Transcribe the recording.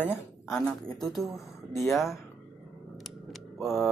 Anak itu tuh dia.